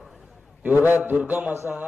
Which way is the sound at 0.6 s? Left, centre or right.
Right.